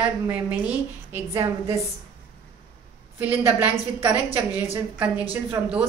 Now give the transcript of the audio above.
Are many exam this fill in the blanks with correct conjunction from those.